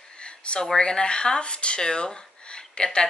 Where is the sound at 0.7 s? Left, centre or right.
Left.